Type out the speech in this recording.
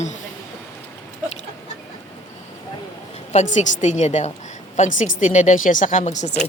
Pag 60 niya daw. Pag 60 na daw siya, saka magsusuot.